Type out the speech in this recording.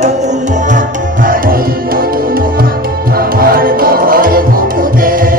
নতুন হাঁহ, আহিল নতুন হাঁহ আমাৰ বহল বুকুতে।